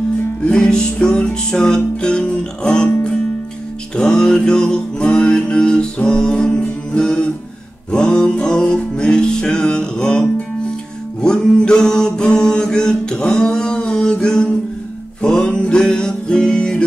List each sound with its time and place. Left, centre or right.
0.5 s music: centre